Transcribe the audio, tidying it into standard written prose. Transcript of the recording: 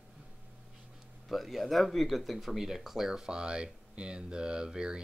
But yeah, that would be a good thing for me to clarify in the very